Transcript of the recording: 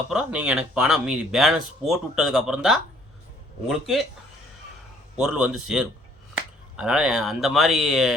அப்புறம் நீங்கள் எனக்கு பணம் மீதி பேலன்ஸ் போட்டு விட்டதுக்கப்புறம் தான் உங்களுக்கு பொருள் வந்து சேரும். அதனால் அந்த மாதிரி.